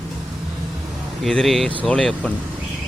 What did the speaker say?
எதிரே சோலையப்பன்.